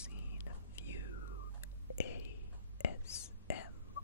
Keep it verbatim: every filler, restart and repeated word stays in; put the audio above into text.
Seen a few A S M.